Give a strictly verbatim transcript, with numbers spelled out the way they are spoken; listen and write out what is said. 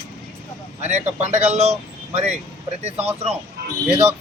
అనేక పండగల్లో మరి ప్రతి సంవత్సరం ఏదో ఒక.